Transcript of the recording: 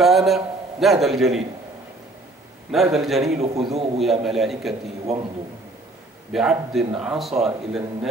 نادى الجليل، نادى الجليل خذوه يا ملائكتي وامضوا بعبد عصى إلى.